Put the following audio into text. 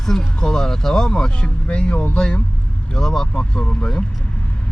Kolara, tamam mı? Şimdi ben yoldayım. Yola bakmak zorundayım.